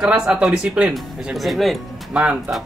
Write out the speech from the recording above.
Keras atau disiplin? Disiplin. Mantap.